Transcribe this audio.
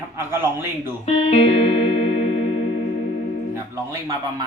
ครับเอาก็ลองเร่งดู ครับลองเร่งมาประมาณ